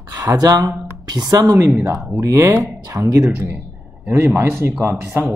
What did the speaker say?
가장 비싼 놈입니다. 우리의 장기들 중에. 에너지 많이 쓰니까 비싼.